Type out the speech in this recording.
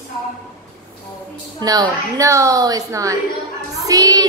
No, no, it's not.